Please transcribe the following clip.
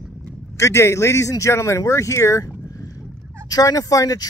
Good day, ladies and gentlemen. We're here trying to find a